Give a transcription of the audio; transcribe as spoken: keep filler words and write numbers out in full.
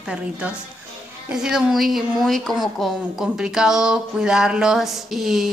Perritos. Y ha sido muy, muy como complicado cuidarlos y.